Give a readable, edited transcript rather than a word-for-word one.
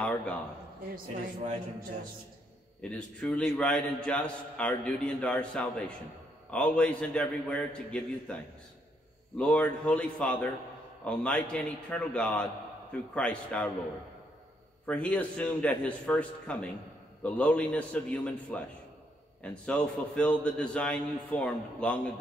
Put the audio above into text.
Our God. It is right and just. It is truly right and just, our duty and our salvation, always and everywhere to give you thanks. Lord, Holy Father, Almighty and eternal God, through Christ our Lord. For he assumed at his first coming the lowliness of human flesh, and so fulfilled the design you formed long ago.